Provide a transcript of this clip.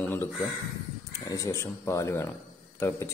എടുക്കുക. അതിനുശേഷം പാല് വേണം, തിളപ്പിച്ച്.